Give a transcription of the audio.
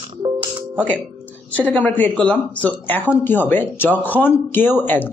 ওকে, সেটাকে আমরা ক্রিয়েট করলাম। সো এখন কি হবে, যখন কেউ